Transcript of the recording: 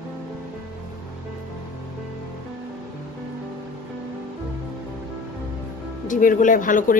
ডিমের গোলায় ভালো করে।